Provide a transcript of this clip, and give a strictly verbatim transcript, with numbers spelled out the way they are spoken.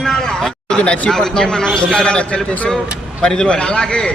ఈరోజు Narsipatnam professor station పరిధిలోని.